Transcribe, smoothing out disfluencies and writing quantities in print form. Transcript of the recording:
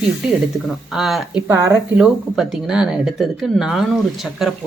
விட்டு எடுத்துக்கணும். இப்போ அரை கிலோவுக்கு பார்த்திங்கன்னா நான் எடுத்ததுக்கு 400 சர்க்கரை.